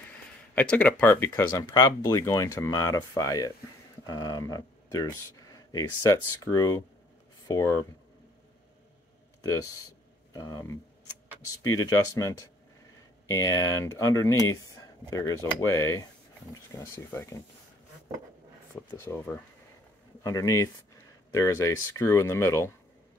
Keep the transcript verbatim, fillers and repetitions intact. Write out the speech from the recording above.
I took it apart because I'm probably going to modify it. Um, there's a set screw for this um, speed adjustment, and underneath there is a way, I'm just gonna see if I can flip this over. Underneath there is a screw in the middle.